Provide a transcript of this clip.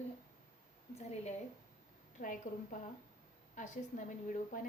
झालेले आहेत. ट्राय करून पहा. असेच नवीन व्हिडिओ पाहण्या.